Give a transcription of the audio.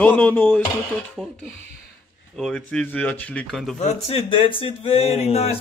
No, no, no, it's not that hot. Oh, it is actually kind of hot. That's it, very nice.